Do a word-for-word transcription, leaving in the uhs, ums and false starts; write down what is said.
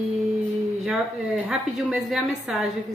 E já é, rapidinho mesmo veio a mensagem.